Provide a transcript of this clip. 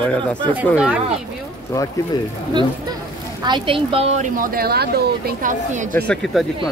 Loja da Socorrinha. É só aqui, viu? Só aqui mesmo, viu? Aí tem body, modelador, tem calcinha de... Essa aqui tá de quanto?